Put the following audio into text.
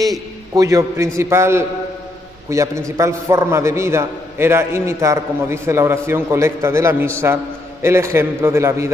Y cuya principal forma de vida era imitar, como dice la oración colecta de la misa, el ejemplo de la vida.